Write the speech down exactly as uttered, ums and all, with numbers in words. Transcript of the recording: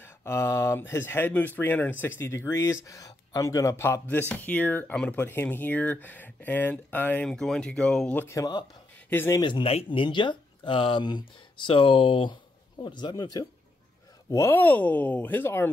Um, his head moves three hundred sixty degrees. I'm gonna pop this here. I'm gonna put him here, and I'm going to go look him up. His name is Night Ninja. Um, so, oh, does that move too? Whoa, his arm.